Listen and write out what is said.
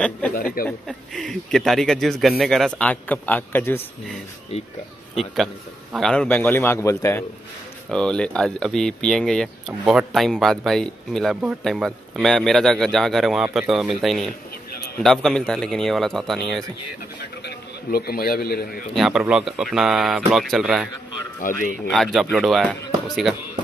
केतारी का जूस, गन्ने का रस, आग का जूस, इक्का। इक्का बंगाली में आग बोलते हैं। तो ले आज अभी पियेंगे ये। बहुत टाइम बाद भाई मिला, बहुत टाइम बाद। मैं मेरा जहाँ घर है वहाँ पर तो मिलता ही नहीं है। डव का मिलता है लेकिन ये वाला तो आता नहीं है वैसे। ब्लॉग का मज़ा भी ले रहे हैं तो। यहाँ पर ब्लॉग, अपना ब्लॉग चल रहा है आज जो अपलोड हुआ है उसी का।